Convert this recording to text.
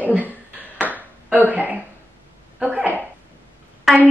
Okay. Okay. I